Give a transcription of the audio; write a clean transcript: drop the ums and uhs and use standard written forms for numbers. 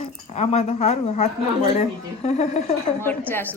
આમાં તો સારું, હાથ ન પડે. મરચા.